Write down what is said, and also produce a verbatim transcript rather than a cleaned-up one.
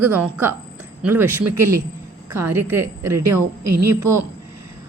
നോക്കാം, നിങ്ങൾ വിഷമിക്കല്ലേ, കാര്യമൊക്കെ റെഡിയാവും. ഇനിയിപ്പോൾ.